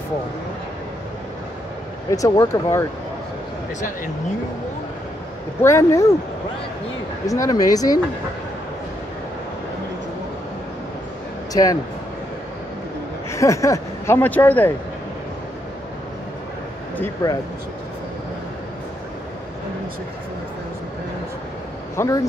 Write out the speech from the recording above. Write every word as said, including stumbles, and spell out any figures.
It's a work of art. Is that a new one? Brand new. Brand new. Isn't that amazing? Ten. How much are they? Deep breath. one hundred sixty-five thousand pounds. one hundred.